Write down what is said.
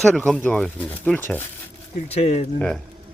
뚫채를 검증하겠습니다. 뚫채. 뚫채는 예.